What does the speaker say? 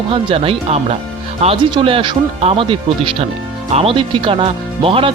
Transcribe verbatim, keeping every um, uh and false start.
আহ্বান জানাই আমরা। আজই চলে আসুন আমাদের প্রতিষ্ঠানে। আমাদের ঠিকানা মহারাজ।